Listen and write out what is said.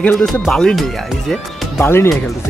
খেলতেছে বালি নিয়ে, এই যে বালি নিয়ে খেলতেছে।